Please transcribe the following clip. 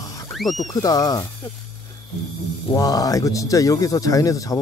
큰 것도 크다. 와, 이거 진짜 여기서 자연에서 잡아.